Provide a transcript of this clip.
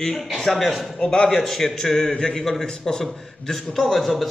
I zamiast obawiać się, czy w jakikolwiek sposób dyskutować z obecnością